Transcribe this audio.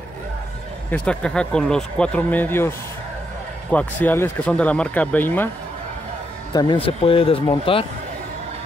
Esta caja con los cuatro medios coaxiales que son de la marca Beima también se puede desmontar.